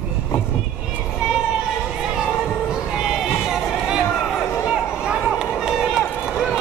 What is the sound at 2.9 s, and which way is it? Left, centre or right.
Run, centre.